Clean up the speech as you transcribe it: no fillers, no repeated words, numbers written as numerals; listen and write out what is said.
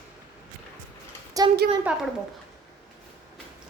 ચમકી મને પાપડ બહુ ભાવે.